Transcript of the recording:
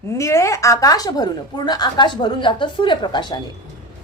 निळे आकाश भरून, पूर्ण आकाश भरून जातं सूर्यप्रकाशाने.